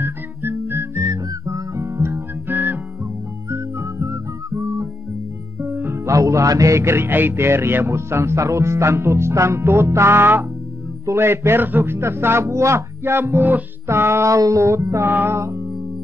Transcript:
Laulaa neekeri äiteen riemussansa rutstan tutstan tutaa. Tulee persuksista savua ja mustaa lutaa.